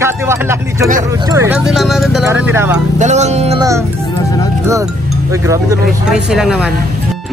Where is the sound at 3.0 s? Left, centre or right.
Right.